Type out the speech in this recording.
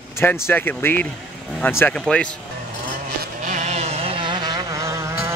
10-second lead on second place.